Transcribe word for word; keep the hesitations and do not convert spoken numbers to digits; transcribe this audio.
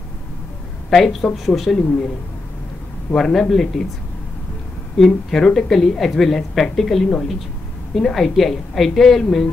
Types of social engineering. Vulnerabilities in theoretically as well as practically knowledge. In I T I L, I T I L means.